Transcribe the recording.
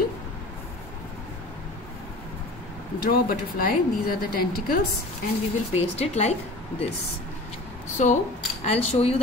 Draw a butterfly. These are the tentacles, and we will paste it like this. So I'll show you.